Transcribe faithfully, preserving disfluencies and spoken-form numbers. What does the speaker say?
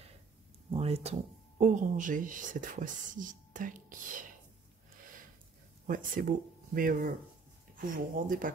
Dans les tons orangés cette fois-ci. Tac. Ouais, c'est beau. Mais euh, vous vous rendez pas